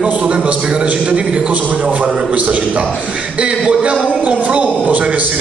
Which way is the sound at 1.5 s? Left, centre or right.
Right.